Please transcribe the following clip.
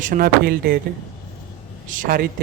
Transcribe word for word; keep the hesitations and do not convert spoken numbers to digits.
ফিল্ডের সারিতে।